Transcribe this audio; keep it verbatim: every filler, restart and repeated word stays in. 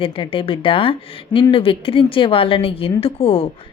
ఏంటంటే, బిడ్డ, నిన్ను వెక్కిరించే వాళ్ళని ఎందుకు?